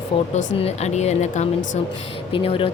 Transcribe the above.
ഫോട്ടോസിന് അടിയിൽ വരുന്ന കമൻസും പിന്നെ ഓരോ.